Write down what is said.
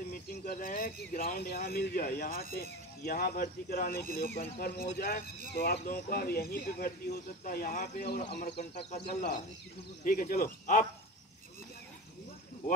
Meeting कर रहे हैं कि ग्राउंड यहाँ मिल जाए, यहाँ भर्ती कराने के लिए कंफर्म हो जाए तो आप लोगों का यहीं पे भर्ती हो सकता है, यहाँ पे और अमरकंटक का चल रहा है। ठीक है, चलो आप।